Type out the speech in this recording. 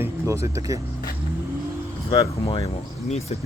Досить таки. Зверху маємо місце.